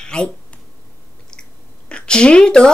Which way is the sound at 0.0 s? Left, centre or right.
Centre.